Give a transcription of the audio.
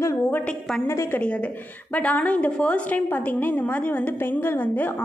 Overtake பண்ணதே கிடையாது. But ஆனால் இந்த ஃபர்ஸ்ட் டைம் பார்த்திங்கன்னா இந்த மாதிரி வந்து பெண்கள் வந்து.